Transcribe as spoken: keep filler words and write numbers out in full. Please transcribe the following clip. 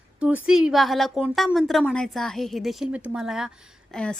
तुळशी विवाहाला कोणता मंत्र म्हणायचा आहे हे देखील मी तुम्हाला.